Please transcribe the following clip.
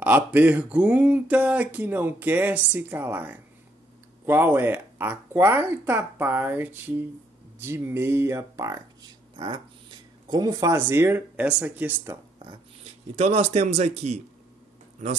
A pergunta que não quer se calar. Qual é a quarta parte de meia parte? Tá? Como fazer essa questão? Tá? Então, nós temos aqui, nós